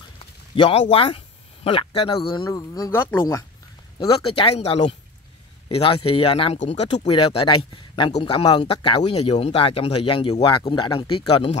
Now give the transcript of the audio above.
Gió quá, nó lặt cái nó rớt luôn à, nó rớt cái trái chúng ta luôn. Thì thôi thì Nam cũng kết thúc video tại đây. Nam cũng cảm ơn tất cả quý nhà vườn chúng ta trong thời gian vừa qua cũng đã đăng ký kênh ủng hộ.